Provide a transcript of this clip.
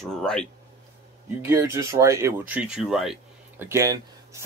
Right. You gear it just right, it will treat you right. Again,